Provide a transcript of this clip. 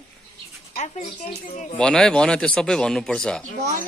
भन है, भन, त्यो सबै भन्नुपर्छ।